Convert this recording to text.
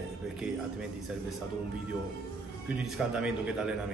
Perché altrimenti sarebbe stato un video più di riscaldamento che d'allenamento.